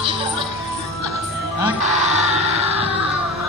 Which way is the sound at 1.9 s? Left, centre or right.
Right.